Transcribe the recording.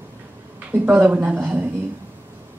Big Brother would never hurt you.